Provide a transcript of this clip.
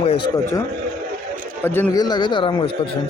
వేసుకోవచ్చు. 18 కేజీల దాకా అయితే ఆరాంగా వేసుకోవచ్చు.